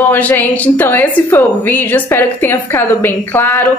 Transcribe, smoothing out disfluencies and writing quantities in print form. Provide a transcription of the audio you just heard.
Bom, gente, então esse foi o vídeo, espero que tenha ficado bem claro.